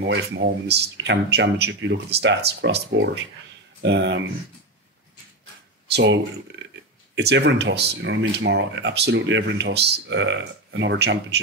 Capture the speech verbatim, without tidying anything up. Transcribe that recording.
Away from home in this championship. You look at the stats across the board. Um, so it's everything to us, you know what I mean, tomorrow. Absolutely everything to us. Uh, another championship.